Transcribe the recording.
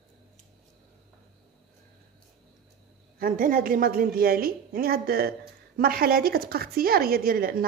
غندهن هاد les madeleines ديالي، يعني هاد المرحلة هادي كتبقى اختيارية ديال.